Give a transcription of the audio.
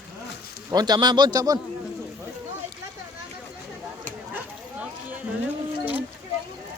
Bon, chama, bon, chama, bon.